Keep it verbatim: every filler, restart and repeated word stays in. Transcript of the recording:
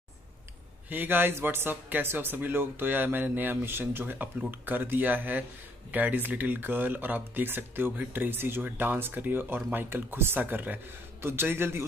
Hey guys what's up, कैसे हो आप सभी लोग। तो यार मैंने नया मिशन जो है अपलोड कर दिया है, daddy's little girl, और आप देख सकते हो भाई ट्रेसी जो है डांस कर रही है और माइकल गुस्सा कर रहा है। तो जल्दी जल्दी।